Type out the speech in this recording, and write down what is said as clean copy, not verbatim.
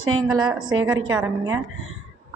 விஷயங்களை சேகரிக்க ஆரம்பிங்க.